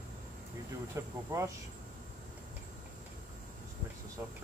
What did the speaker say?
You do a typical brush. Just mix this up.